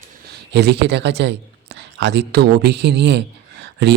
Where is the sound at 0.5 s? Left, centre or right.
Right.